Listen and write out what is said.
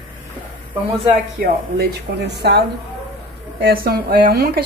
Vamos usar aqui, ó, o leite condensado. É uma